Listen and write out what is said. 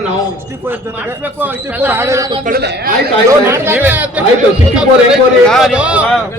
ನಾವು. ಆಯ್ತು ಆಯ್ತು ಆಯ್ತು, 64 ಎಂಕ್ವೈರಿ.